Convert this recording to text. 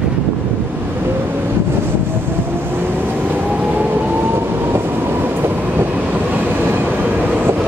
(no speech)